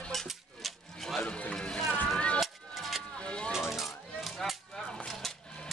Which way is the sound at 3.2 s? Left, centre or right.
Left.